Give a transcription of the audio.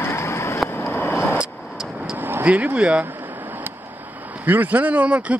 Deli bu ya. Yürüsene normal köpek.